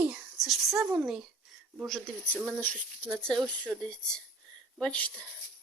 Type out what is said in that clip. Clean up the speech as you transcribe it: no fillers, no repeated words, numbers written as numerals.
Це ж все вони. Боже, дивіться, у мене щось тут на це ось що, дивіться. Бачите?